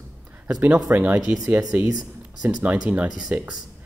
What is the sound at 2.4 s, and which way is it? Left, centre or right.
Speech, right.